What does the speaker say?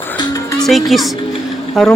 Це якийсь.